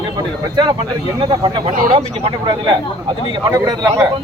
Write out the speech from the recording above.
பிரச்சாரம் பண்றது என்னதான் பண்ண விடாம நீங்க பண்ணக்கூடாதுல்ல, அது நீங்க பண்ணக்கூடாதுல்ல. அப்ப.